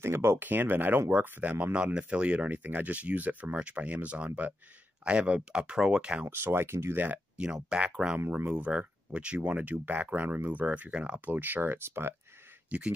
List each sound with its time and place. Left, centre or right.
0.0 s speech: right
0.4 s speech: right; by 6.2 s centre
6.3 s speech: right
7.3 s speech: centre
11.1 s speech: right
12.6 s speech: right